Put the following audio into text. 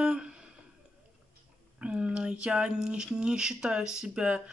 Я не считаю себя